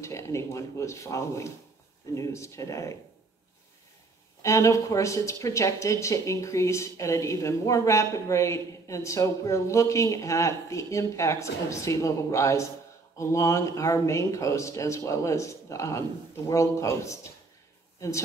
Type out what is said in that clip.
To anyone who is following the news today. And of course, it's projected to increase at an even more rapid rate. And so we're looking at the impacts of sea level rise along our main coast as well as the world coast. And so